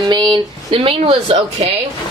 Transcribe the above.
The main was okay.